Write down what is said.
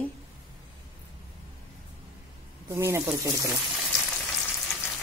இப்போ மீனை பொரிச்சு எடுத்துடலாம்.